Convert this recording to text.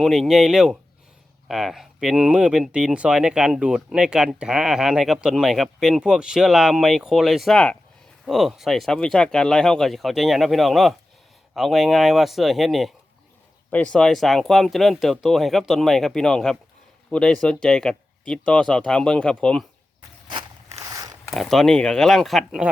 นี่ใหญ่เร็ว เป็นมือเป็นตีนซอยในการดูดในการหาอาหารให้กับต้นไม้ครับ เป็นพวกเชื้อราไมโครไลซ่า โอ้ใส่ศัพท์วิชาการไรเฮาก็สิเข้าใจยากนะพี่น้องเนาะ เอาง่ายๆว่าเสื้อเฮ็ดนี่ ไปซอยสร้างความเจริญเติบโตให้กับต้นไม้ครับพี่น้องครับ ผู้ใดสนใจก็ติดต่อสอบถามเบิ่งครับผม ตอนนี้ก็กำลังคัดนะครั